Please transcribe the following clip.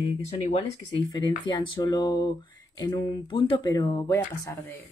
Que son iguales, que se diferencian solo en un punto, pero voy a pasar de